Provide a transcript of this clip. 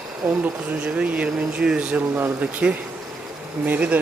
19. ve 20. yüzyıllardaki Merida.